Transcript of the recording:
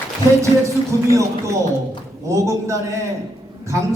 KTX 구미역도 5공단의.